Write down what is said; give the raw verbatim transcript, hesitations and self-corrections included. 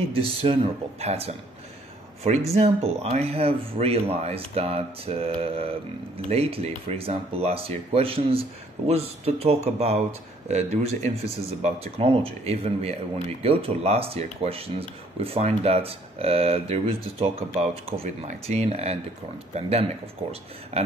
Discernible pattern. For example, I have realized that uh, lately, for example, last year questions was to talk about, uh, there was an emphasis about technology. Even we, when we go to last year questions, we find that uh, there is the talk about COVID nineteen and the current pandemic, of course. And